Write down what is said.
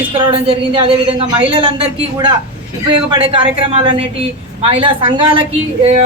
తీసుకురావడం జరిగింది. అదేవిధంగా మహిళలందరికీ కూడా ఉపయోగపడే కార్యక్రమాలు అనేటి మహిళా సంఘాలకి.